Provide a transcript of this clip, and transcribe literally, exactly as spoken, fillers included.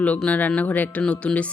লগ্না রান্নাঘরে একটা নতুন রেসিপি।